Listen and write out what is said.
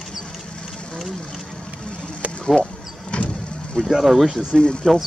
Cool. We got our wishes. See, it kills.